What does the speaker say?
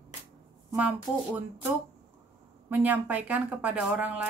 Mampu untuk menyampaikan kepada orang lain.